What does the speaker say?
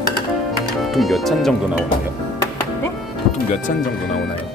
보통 몇 찬 정도 나오나요? 네? 보통 몇 찬 정도 나오나요?